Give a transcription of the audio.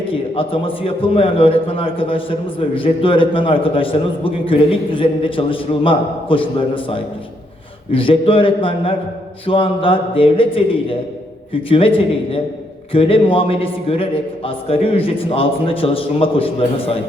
Ki ataması yapılmayan öğretmen arkadaşlarımız ve ücretli öğretmen arkadaşlarımız bugün kölelik düzeninde çalıştırılma koşullarına sahiptir. Ücretli öğretmenler şu anda devlet eliyle, hükümet eliyle köle muamelesi görerek asgari ücretin altında çalıştırılma koşullarına sahip.